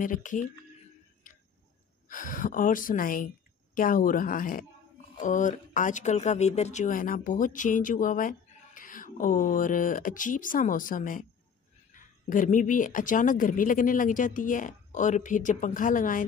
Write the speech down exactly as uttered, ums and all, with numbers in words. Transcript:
रखे। और सुनाएं क्या हो रहा है। और आजकल का वेदर जो है ना बहुत चेंज हुआ हुआ है और अजीब सा मौसम है। गर्मी भी अचानक गर्मी लगने लग जाती है और फिर जब पंखा लगाएं।